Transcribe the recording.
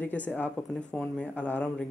तरीके से आप अपने फ़ोन में अलार्म रिंग।